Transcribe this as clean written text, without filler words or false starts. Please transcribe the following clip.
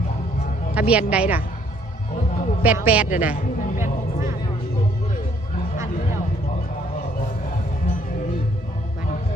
ทะเบียนใดล่ะ 88น่ะนะ 865 อันเดียว นี่วัน